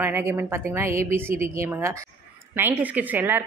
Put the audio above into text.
என்ன கேமுன்னு பார்த்தீங்கன்னா ABCD கேமுங்க. 90s kids எல்லாருக்கும்.